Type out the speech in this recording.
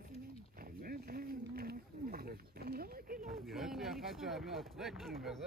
באמת? אני לא רגילה. נראית לי אחת שהטרקים וזה.